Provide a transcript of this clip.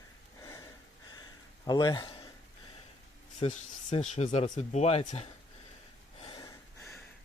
Але все, що зараз відбувається,